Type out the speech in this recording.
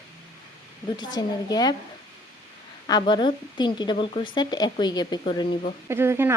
দুটি চেনের গ্যাপ, আবারও তিনটি ডাবল ক্রোশেট একই গ্যাপে করে নিব। এটা দেখেন।